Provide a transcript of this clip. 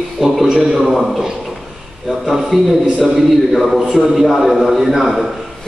898 e a tal fine di stabilire che la porzione di area da alienare.